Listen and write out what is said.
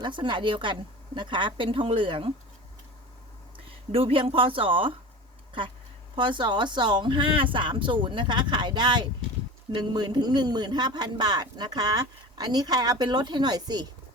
ลักษณะเดียวกันนะคะ เป็นทองเหลือง ดูเพียงพศ ค่ะพศ2530นะคะ ขายได้10,000ถึง15,000 บาทนะคะ อันนี้ใครเอาเป็นรถให้หน่อยสิ